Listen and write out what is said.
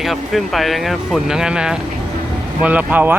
ครับขึ้นไปแล้วงั้นฝุ่นทั้งนั้นนะฮะ มลภาวะ